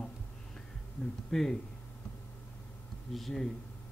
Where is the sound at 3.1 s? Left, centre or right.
Centre.